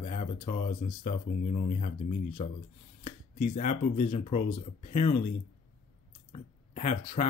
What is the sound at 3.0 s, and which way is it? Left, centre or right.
Speech, left.